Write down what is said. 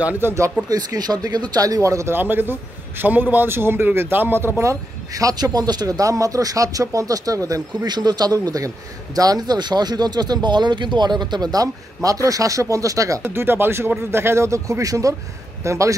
জানি চান ঝটপট করে স্ক্রিনশট দিয়ে কিন্তু চাইলেই অর্ডার করতে পারেন। আমরা কিন্তু সমগ্র বাংলাদেশে হোম ডেলিভারি। দাম মাত্র আপনার 750 টাকা, দাম মাত্র 750 টাকা করে। দেখেন খুবই সুন্দর চাদরগুলো দেখেন, যারা নিতে চান সরাসরি দোকান চলে আসতেন বা অনলাইনে কিন্তু অর্ডার করতে পারেন। দাম মাত্র 750 টাকা। দুইটা বালিশের কভার দেখা যাওয়া তো খুবই সুন্দর। দেখেন বালিশ।